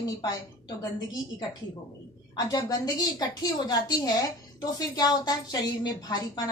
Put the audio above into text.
नहीं पाए, तो गंदगी इकट्ठी हो गई। अब जब गंदगी इकट्ठी हो जाती है तो फिर क्या होता है, शरीर में भारीपन।